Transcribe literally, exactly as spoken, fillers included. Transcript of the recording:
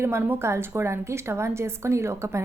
మనము కాల్చుకోవడానికి stove on చేసుకొని ఇలా ఒక పెనం.